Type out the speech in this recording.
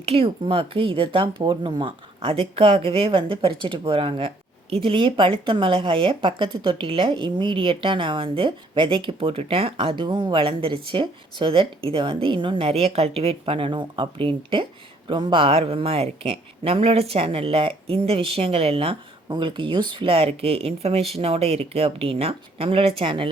இட்லி உப்புமாக்கு இதை தான் போடணுமா, அதுக்காகவே வந்து பறிச்சுட்டு போகிறாங்க. இதுலேயே பழுத்த மிளகாயை பக்கத்து தொட்டியில் இம்மீடியட்டாக நான் வந்து விதைக்கு போட்டுட்டேன். அதுவும் வளர்ந்துருச்சு. ஸோ that இதை வந்து இன்னும் நிறைய கல்டிவேட் பண்ணணும் அப்படின்ட்டு ரொம்ப ஆர்வமாக இருக்கேன். நம்மளோட சேனலில் இந்த விஷயங்கள் எல்லாம் உங்களுக்கு யூஸ்ஃபுல்லாக இருக்குது, இன்ஃபர்மேஷனோடு இருக்குது அப்படின்னா நம்மளோட சேனலை